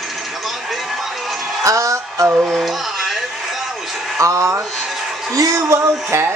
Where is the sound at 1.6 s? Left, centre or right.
Right.